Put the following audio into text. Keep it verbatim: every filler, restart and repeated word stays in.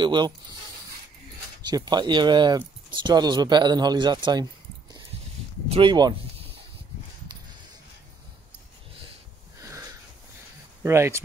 It will. So your, your uh, straddles were better than Holly's that time. three one. Right.